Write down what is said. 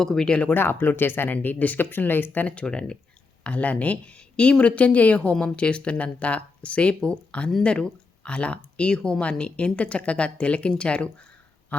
ఒక వీడియోలో కూడా అప్లోడ్ చేశానండి, డిస్క్రిప్షన్లో ఇస్తాను చూడండి. అలానే ఈ మృత్యుంజయ హోమం చేస్తున్నంత సేపు అందరూ అలా ఈ హోమాన్ని ఎంత చక్కగా తిలకించారు.